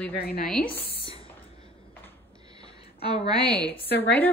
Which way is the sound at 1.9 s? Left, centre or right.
Centre.